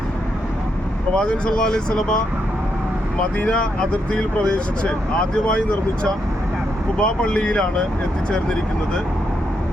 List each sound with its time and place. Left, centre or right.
1.1 s speech: centre
3.3 s speech: centre